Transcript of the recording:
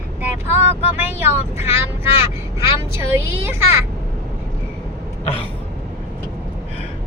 แต่พ่อก็ไม่ยอมทำค่ะทำเฉยค่ะ อ้าว